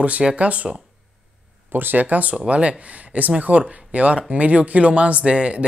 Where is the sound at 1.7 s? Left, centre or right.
Right.